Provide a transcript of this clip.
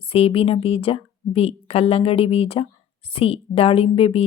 ಸೇಬಿನ ಬೀಜ, ಬಿ ಕಲ್ಲಂಗಡಿ ಬೀಜ, ಸಿ ದಾಳಿಂಬೆ ಬೀಜ.